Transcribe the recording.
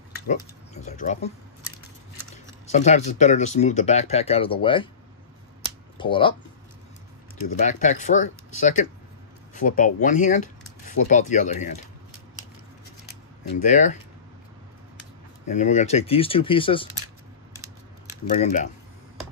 Oh, as I drop them. Sometimes it's better just to move the backpack out of the way. Pull it up. Do the backpack for a second. Flip out one hand, flip out the other hand. And there. And then we're going to take these two pieces and bring them down.